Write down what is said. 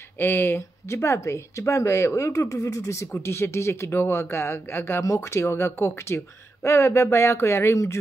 Jibambe, jibambe, hutu tu vitu tusikutishe tishe kidogo, aga mocktail, aga cocktail. Wewe beba yako ya lime.